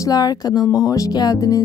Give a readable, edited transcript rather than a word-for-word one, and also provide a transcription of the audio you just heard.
Kanalıma hoş geldiniz.